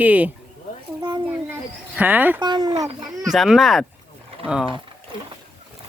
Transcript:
কি? হ্যাঁ, জান্নাত। ও।